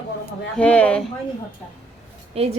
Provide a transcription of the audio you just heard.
হ্যাঁ, এই যে।